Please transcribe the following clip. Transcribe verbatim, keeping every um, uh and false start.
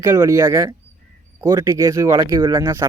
வழியாக court case வழக்கு வில்லங்க.